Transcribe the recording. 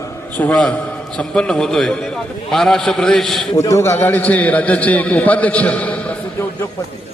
सोहळा संपन्न होतोय. महाराष्ट्र प्रदेश उद्योग आघाडीचे राज्याचे एक उपाध्यक्ष. प्रसिद्ध उद्योगपती.